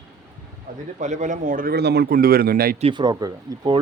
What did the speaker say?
അതിൽ പല പല മോഡലുകൾ നമ്മൾ കൊണ്ടുവരുന്നു. നൈറ്റി ഫ്രോക്കുകൾ ഇപ്പോൾ.